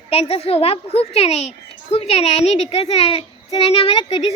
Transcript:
त्यांचा स्वभाव खूप छान आहे, खूप छान आहे. आणि डिकर सरांनी आम्हाला कधीच.